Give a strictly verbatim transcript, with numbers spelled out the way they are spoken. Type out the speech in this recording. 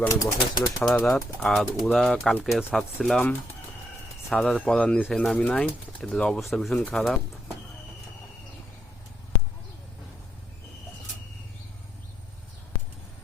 আমি বসা ছিল সারা রাত, আর ওরা কালকে ছাড়ছিলাম, ছাড়ার পর আর নিচে নামি নাই। এদের অবস্থা ভীষণ খারাপ।